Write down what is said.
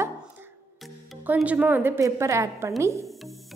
கொஞ்சமாக வந்து pepper add பண்ணி.